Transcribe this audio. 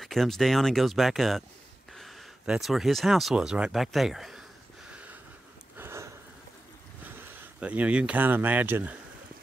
Comes down and goes back up. That's where his house was, right back there. But you know, you can kind of imagine.